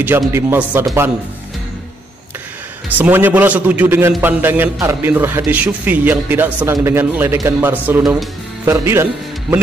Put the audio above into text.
Kejam di masa depan. Semuanya bola setuju dengan pandangan Ardi Nurhadi Syufi yang tidak senang dengan ledekan Marselino Ferdinan.